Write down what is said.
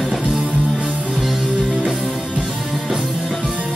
(no speech)